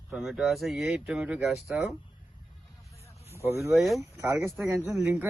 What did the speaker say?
Tomato আছে। এই tomato গাছটাও কবির ভাই কার কাছ থেকে আনছেন? লিঙ্ক।